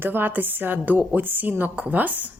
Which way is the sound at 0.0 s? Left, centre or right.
Right.